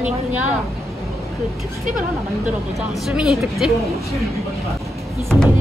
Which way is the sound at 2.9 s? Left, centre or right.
Centre.